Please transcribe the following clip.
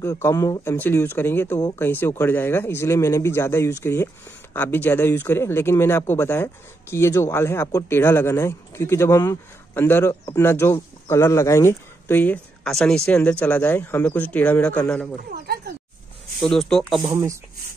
कम M-Seal use करेंगे तो वो कहीं से उखड़ जाएगा, इसलिए मैंने भी ज़्यादा यूज़ करी है, आप भी ज़्यादा यूज़ करें। लेकिन मैंने आपको बताया कि ये जो वाल है आपको टेढ़ा लगाना है, क्योंकि जब हम अंदर अपना जो कलर लगाएंगे तो ये आसानी से अंदर चला जाए, हमें कुछ टेढ़ा मेढ़ा करना ना पड़े। तो दोस्तों अब हम इस